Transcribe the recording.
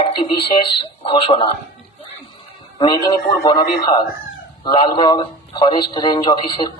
একটি বিশেষ ঘোষণা। মেদিনীপুর বন বিভাগ লালগড় ফরেস্ট রেঞ্জ অফিসের।